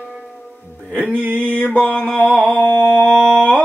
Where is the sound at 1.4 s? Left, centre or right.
Left.